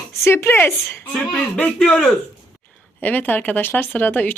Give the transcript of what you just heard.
Sürpriz. Sürpriz bekliyoruz. Evet arkadaşlar, sırada 3.